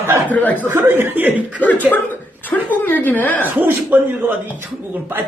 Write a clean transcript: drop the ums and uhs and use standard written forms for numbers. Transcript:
딱 들어가 있어. 그러니까 예, 그렇게 천국 얘기네. 수십 번 읽어봐도 이 천국은 빠지.